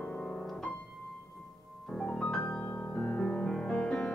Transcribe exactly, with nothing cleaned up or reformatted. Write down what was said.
(no speech)